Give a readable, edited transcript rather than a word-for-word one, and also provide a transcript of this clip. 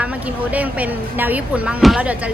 มากินโอเด้งเป็นแนวญี่ปุ่นบ้างเนาะแล้วเดี๋ยวจะ